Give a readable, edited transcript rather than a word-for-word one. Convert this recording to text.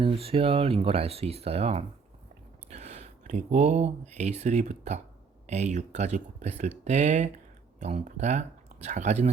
수열인 걸 알 수 있어요. 그리고 A3부터 A6까지 곱했을 때 0보다 작아지는.